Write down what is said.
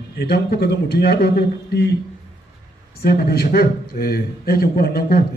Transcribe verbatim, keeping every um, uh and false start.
Idan kuka ga mutum ya ɗauko kuɗi, sai ku bi shi ko? Eh. Aikin ku annan ko?